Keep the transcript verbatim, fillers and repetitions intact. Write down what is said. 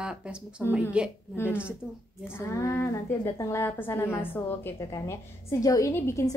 Facebook sama Hmm. I G. Nah, dari Hmm. situ biasanya. Ah, nanti datanglah pesanan Iya. masuk gitu kan ya. Sejauh ini bikin.